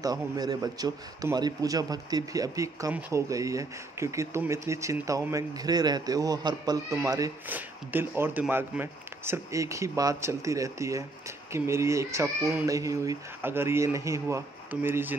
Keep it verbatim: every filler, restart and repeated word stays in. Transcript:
हूँ मेरे बच्चों, तुम्हारी पूजा भक्ति भी अभी कम हो गई है, क्योंकि तुम इतनी चिंताओं में घिरे रहते हो। हर पल तुम्हारे दिल और दिमाग में सिर्फ एक ही बात चलती रहती है कि मेरी ये इच्छा पूर्ण नहीं हुई, अगर ये नहीं हुआ तो मेरी।